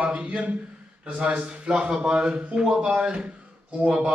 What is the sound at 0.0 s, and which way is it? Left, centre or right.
A man's voice, right.